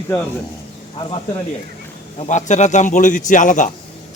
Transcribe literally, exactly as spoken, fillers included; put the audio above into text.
নিতে পারবেন। আর বাচ্চাটা নিয়ে আয়। বাচ্চাটার দাম বলে দিচ্ছি আলাদা।